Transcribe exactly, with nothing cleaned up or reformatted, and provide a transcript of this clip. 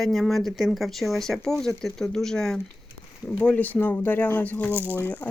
Моя дитинка вчилася повзати, то дуже болісно вдарялась головою. А